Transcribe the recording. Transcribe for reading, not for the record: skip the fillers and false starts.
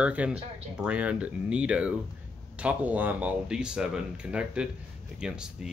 American brand Neato top of the line model D7 connected against the